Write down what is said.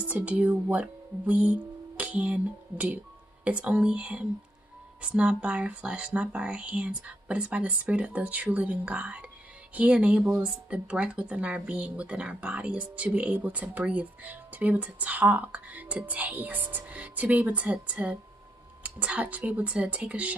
To do what we can do. It's only Him. It's not by our flesh, not by our hands, but it's by the Spirit of the true living God. He enables the breath within our being, within our bodies, to be able to breathe, to be able to talk, to taste, to be able to touch, to be able to take a shower.